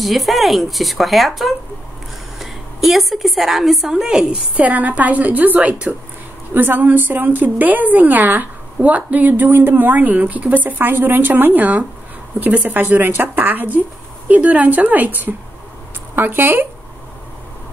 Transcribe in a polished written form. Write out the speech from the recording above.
Diferentes, correto? Isso que será a missão deles. Será na página 18. Os alunos terão que desenhar What do you do in the morning? O que que você faz durante a manhã, o que você faz durante a tarde e durante a noite. Ok?